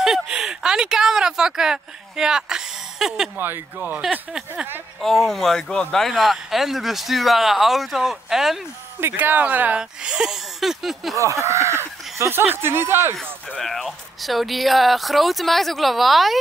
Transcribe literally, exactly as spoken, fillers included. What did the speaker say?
Aan die camera pakken. Ja. Oh my god. Oh my god. Bijna en de bestuurbare auto en de, de camera. Camera. Bro, zo zag het er niet uit. Jawel. Zo, die uh, grote maakt ook lawaai.